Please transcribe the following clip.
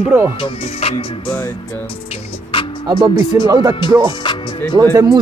Bro. Komm, wir fliegen weit, ganz, ganz weit. Aber ein bisschen lauter, Bro. Leute.